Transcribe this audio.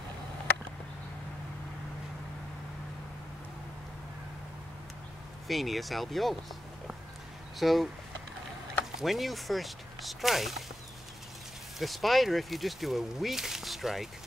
Phanaeus albeolus. So when you first strike, the spider, if you just do a weak strike,